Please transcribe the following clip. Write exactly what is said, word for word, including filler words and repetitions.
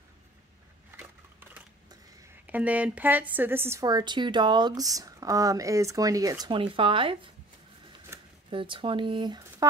And then pets, so this is for our two dogs, um, is going to get twenty-five. So twenty-five.